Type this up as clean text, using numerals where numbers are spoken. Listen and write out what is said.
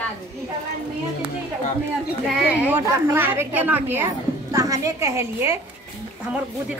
नै, बखरा हेबे केना के? त हमे कहलियै, हमर गोदी।